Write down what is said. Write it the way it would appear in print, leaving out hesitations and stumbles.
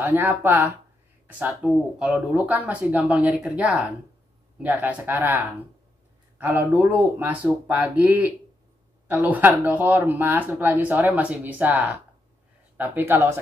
Soalnya apa? Satu, kalau dulu kan masih gampang nyari kerjaan, nggak kayak sekarang. Kalau dulu masuk pagi, keluar dohor, masuk lagi sore masih bisa. Tapi kalau